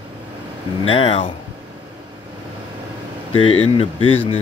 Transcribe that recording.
Now, they're in the business.